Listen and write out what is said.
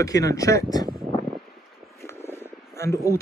Working and checked, and all.